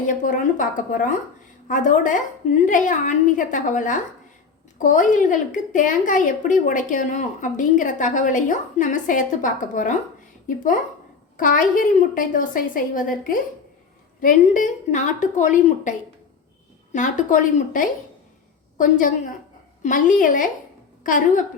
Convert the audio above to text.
செய்ய போகிறோம்னு பார்க்க போகிறோம். அதோட இன்றைய ஆன்மீக தகவலாக கோயில்களுக்கு தேங்காய் எப்படி உடைக்கணும் அப்படிங்கிற தகவலையும் நம்ம சேர்த்து பார்க்க போகிறோம். இப்போ காய்கறி முட்டை தோசை செய்வதற்கு 2 நாட்டுக்கோழி முட்டை, கொஞ்சம் மல்லி இலை,